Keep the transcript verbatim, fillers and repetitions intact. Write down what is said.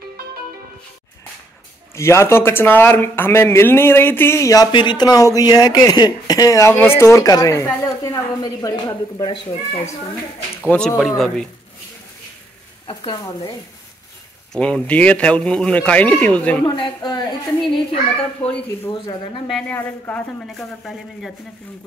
या तो कचनार हमें मिल नहीं रही थी या फिर इतना हो गई है कि आप वो स्टोर कर रहे हैं। पहले होती ना, वो मेरी बड़ी भाभी को बड़ा शौक था इसका ना। कौन सी बड़ी भाभी? अकरम वाले। वो दिए थे, उन्होंने खाई नहीं थी उस दिन? उन्होंने इतनी नहीं थी, मतलब थोड़ी थी, बहुत ज्यादा ना। मैंने हालांकि कहा था, मैंने कहा अगर पहले मिल जाती ना फिर उनको।